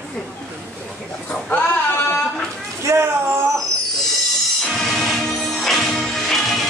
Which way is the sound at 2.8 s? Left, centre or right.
Right.